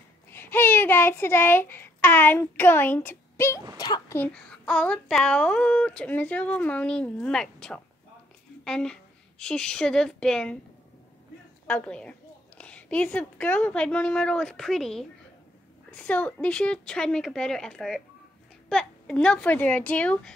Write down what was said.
Hey you guys, today I'm going to be talking all about Miserable Moaning Myrtle. And she should have been uglier. Because the girl who played Moaning Myrtle was pretty, so they should have tried to make a better effort. But no further ado,